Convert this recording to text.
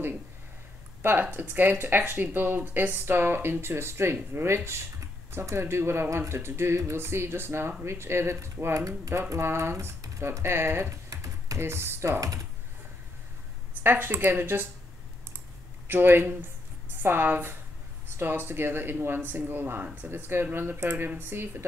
But it's going to actually build S star into a string. Rich, it's not going to do what I want it to do. We'll see just now. Richedit1 dot lines dot add S star. It's actually going to just join 5 stars together in one single line. So let's go and run the program and see if it